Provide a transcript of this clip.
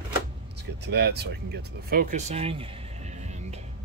Let's get to that so I can get to the focusing. And